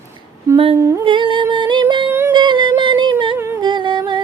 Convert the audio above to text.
మంగళమని మంగళమని మంగళమని.